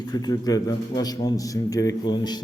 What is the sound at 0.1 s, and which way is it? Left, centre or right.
A man's voice, centre.